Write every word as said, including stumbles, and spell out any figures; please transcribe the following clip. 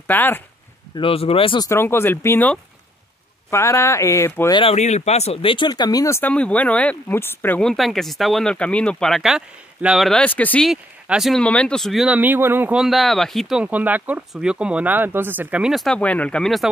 Los gruesos troncos del pino para eh, poder abrir el paso. De hecho, el camino está muy bueno, ¿eh? Muchos preguntan que si está bueno el camino para acá. La verdad es que sí. Hace unos momentos subió un amigo en un Honda bajito, un Honda Accord, subió como nada. Entonces el camino está bueno, el camino está